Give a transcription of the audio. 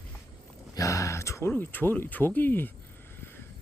야, 저기.